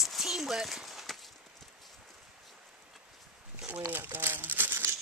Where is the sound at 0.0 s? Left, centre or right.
Centre.